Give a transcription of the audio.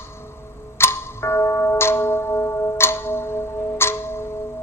(no speech)